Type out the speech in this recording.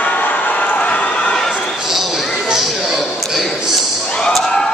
Holly Michelle Bates.